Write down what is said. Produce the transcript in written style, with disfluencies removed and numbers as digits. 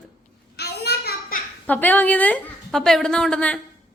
പപ്പയെ വാങ്ങിയത്? പപ്പ എവിടുന്നാ കൊണ്ടുവന്നേ?